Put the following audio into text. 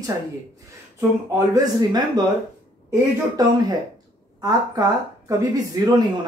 चाहिए। So always remember, ए जो term है आपका कभी भी जीरो नहीं होना।